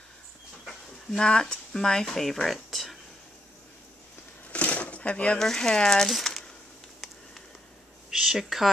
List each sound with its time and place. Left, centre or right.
0.7 s speech: centre
4.5 s a sound: left
5.4 s speech: centre
8.1 s speech: centre